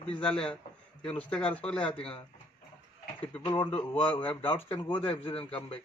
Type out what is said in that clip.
Beach जाल्या थिंगा, नुस्तेकार सगळे आहा थिंगा. People want to have doubts can go there, visit and come back.